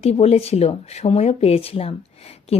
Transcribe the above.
বলেছিল, সময়ও পেয়েছিলাম।